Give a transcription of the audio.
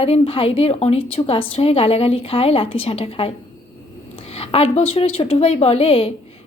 সারাদিন ভাইদের অনিচ্ছুক আশ্রয়ে গালাগালি খায়, লাথি ঝাঁটা খায়। 8 বছরের ছোটো ভাই বলে,